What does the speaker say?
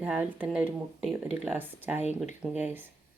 രാവിലെ തന്നെ ഒരു മുട്ടയും ഒരു ഗ്ലാസ് ചായയും കുടിക്കും ഗൈസ്.